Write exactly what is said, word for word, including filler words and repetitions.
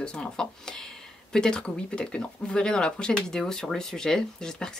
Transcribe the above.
De son enfant. Peut-être que oui, peut-être que non. Vous verrez dans la prochaine vidéo sur le sujet. J'espère que